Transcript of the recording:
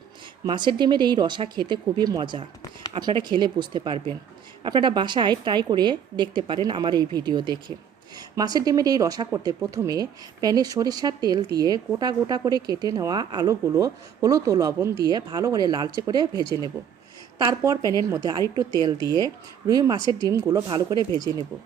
মাছের ডিমের এই রসা খেতে খুবই মজা, আপনারা খেলে বুঝতে পারবেন। আপনারা বাসায় ট্রাই করে দেখতে পারেন আমার এই ভিডিও দেখে। মাছের ডিমের এই রসা করতে প্রথমে প্যানে সরিষার তেল দিয়ে গোটা গোটা করে কেটে নেওয়া আলুগুলো হলুদ ও লবণ দিয়ে ভালো করে লালচে করে ভেজে নেব। তারপর প্যানের মধ্যে আরেকটু তেল দিয়ে রুই মাছের ডিমগুলো ভালো করে ভেজে নেব।